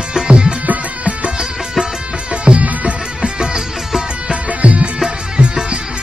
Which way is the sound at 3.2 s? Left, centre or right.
Right.